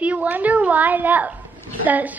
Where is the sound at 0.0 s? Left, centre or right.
Right.